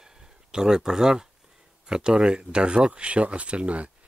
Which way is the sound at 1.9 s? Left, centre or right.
Right.